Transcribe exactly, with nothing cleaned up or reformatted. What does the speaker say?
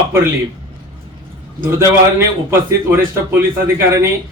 वापरली. दुर्दैवाने उपस्थित वरिष्ठ पोलीस अधिकाऱ्यांनी.